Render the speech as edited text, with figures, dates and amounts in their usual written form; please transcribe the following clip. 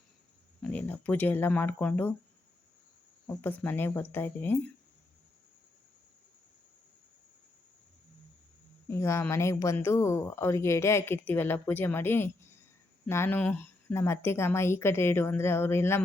ಎಲ್ಲ ಪೂಜೆ ಎಲ್ಲ ಮಾಡಿಕೊಂಡು ವಾಪಸ್ ಮನೆಗೆ ಬರ್ತಾಯಿದ್ವಿ. ಈಗ ಮನೆಗೆ ಬಂದು ಅವರಿಗೆ ಎಡೆ ಹಾಕಿರ್ತೀವಲ್ಲ ಪೂಜೆ ಮಾಡಿ, ನಾನು ನಮ್ಮ ಅತ್ತೆಗೆ ಅಮ್ಮ ಈ ಕಡೆ ಇಡು ಅಂದರೆ ಅವರು ಇಲ್ಲ.